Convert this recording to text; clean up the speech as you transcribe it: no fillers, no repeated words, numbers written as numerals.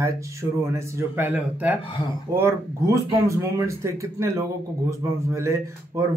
Match शुरू होने से जो पहले होता है। हाँ। और goose bumps moments थे, कितने लोगों को गूज बम्प्स मिले और।